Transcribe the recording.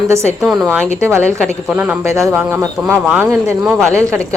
அந்த செட்டும் ஒன்று வாங்கிட்டு வளையல் கடைக்கு போனால் நம்ம ஏதாவது வாங்காமல் இருப்போமா? வாங்கினது என்னமோ வளையல் கடைக்கு.